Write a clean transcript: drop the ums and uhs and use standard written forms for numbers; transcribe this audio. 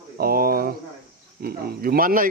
อ๋อ อยู่มันนะ